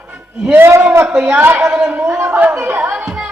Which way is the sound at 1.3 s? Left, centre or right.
Right.